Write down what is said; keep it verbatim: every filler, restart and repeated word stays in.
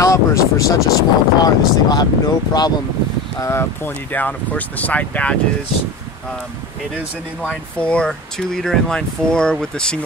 Calipers for such a small car, this thing will have no problem uh, pulling you down. Of course, the side badges. Um, it is an inline four, two liter inline four with a single.